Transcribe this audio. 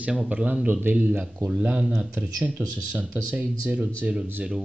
Stiamo parlando della collana 366 0001.